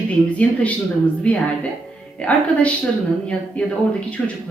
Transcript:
Yeni taşındığımız bir yerde arkadaşlarının ya da oradaki çocukların